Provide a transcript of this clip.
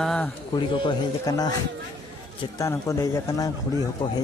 ᱠᱩᱲᱤ ᱠᱚᱠᱚ ᱦᱮᱡ ᱟᱠᱟᱱᱟ, ᱪᱮᱛᱟᱱ ᱦᱚᱸᱠᱚ ᱫᱮᱡ ᱟᱠᱟᱱᱟ, ᱠᱩᱲᱤ ᱦᱚᱸᱠᱚ ᱦᱮᱡ᱾